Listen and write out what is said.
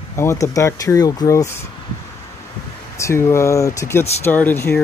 I want the bacterial growth to get started here.